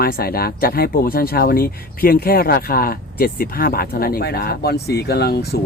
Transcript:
ไม้สาย dark จัดให้โปรโมชั่นเช้าวันนี้เพียงแค่ราคา 75 บาทเท่านั้นเองครับบอนสีกำลังส